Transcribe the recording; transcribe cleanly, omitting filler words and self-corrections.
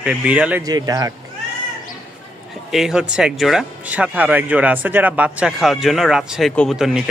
বিড়ালের যে ডাক, এই হচ্ছে এক জোড়া, সাথে আরো এক জোড়া আছে। যারা বাচ্চা খাওয়ার জন্য রাজশাহী কবুতর নিতে।